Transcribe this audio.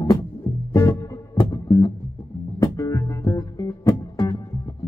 (no speech)